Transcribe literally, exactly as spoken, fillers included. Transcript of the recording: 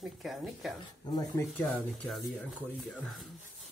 Még kelni kell? Ennek még kelni kell ilyenkor, igen.